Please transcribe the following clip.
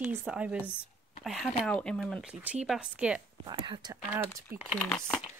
Teas that I had out in my monthly tea basket that I had to add because